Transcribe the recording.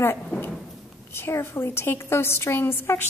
Carefully take those strings. Actually,